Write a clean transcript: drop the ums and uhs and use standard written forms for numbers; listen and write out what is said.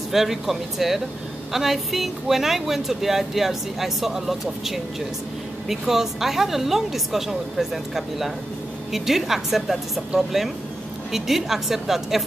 Very committed. And I think when I went to the DRC, I saw a lot of changes because I had a long discussion with President Kabila. He did accept that it's a problem. He did accept that.